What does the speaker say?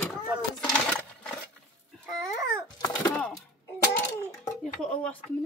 ها. یه خو او وقت.